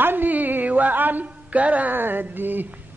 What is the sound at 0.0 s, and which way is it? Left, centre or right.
Music, right.